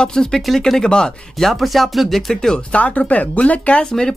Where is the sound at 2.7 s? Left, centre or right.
Left.